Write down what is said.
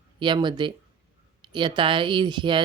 यामध्ये ह्या.